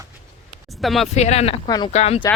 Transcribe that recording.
રસ્તામાં ફેરા નાખવાનું કામ ચાલુ.